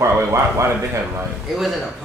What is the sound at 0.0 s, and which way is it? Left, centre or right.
Speech, right.